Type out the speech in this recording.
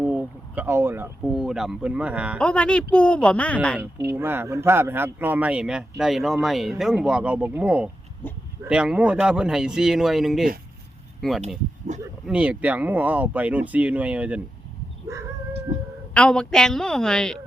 ก็เอาล่ะ ปู่ดำเพิ่นมาหา โอ้ มานี่ปู่บ่มาบัด เออ ปู่มา เพิ่นพาไปหักหน่อไม้แหม ได้หน่อไม้ เทิงบอกเอาบักโม่ แตงโม ถ้าเพิ่นให้สี่หน่วยหนึ่งเด้ งวดนี้ นี่แตงโมเอาไปโลดสี่หน่วยว่าซั่น เอาบักแตงโมให้